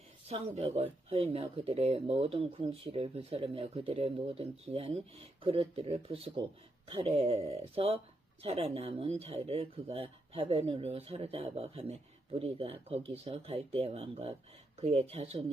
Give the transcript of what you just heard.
성벽을 헐며 그들의 모든 궁실을 불사르며 그들의 모든 귀한 그릇들을 부수고 칼에서 살아남은 자를 그가 바벨론으로 사로잡아 가매 무리가 거기서 갈대 왕과 그의 자손.